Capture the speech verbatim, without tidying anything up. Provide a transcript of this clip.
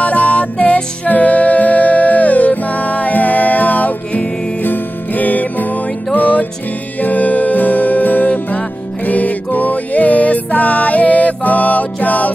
Te chama, é alguém que muito te ama. Reconheça e volte ao